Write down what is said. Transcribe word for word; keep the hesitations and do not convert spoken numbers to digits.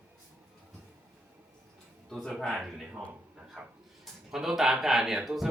ตู้เสื้อผ้าอยู่ในห้องนะครับ คอนโดตากอากาศเนี่ยตู้เสื้อ